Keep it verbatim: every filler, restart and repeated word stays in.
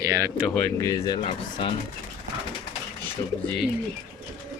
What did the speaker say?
আর একটা white grizzle আফসান সবজি।